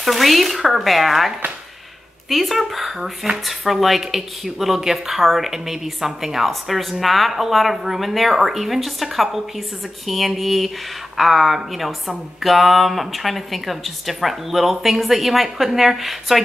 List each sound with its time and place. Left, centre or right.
0.0 s a woman's voice: centre